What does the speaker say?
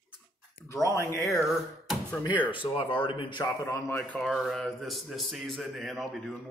drawing air from here. So I've already been chopping on my car this season, and I'll be doing more.